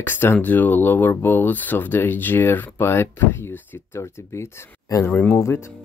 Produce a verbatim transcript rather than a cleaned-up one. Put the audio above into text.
Next, undo lower bolts of the E G R pipe, use T thirty bit and remove it.